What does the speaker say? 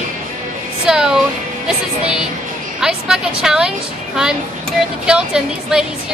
So this is the Ice Bucket Challenge. I'm here at the Kilt, and these ladies here.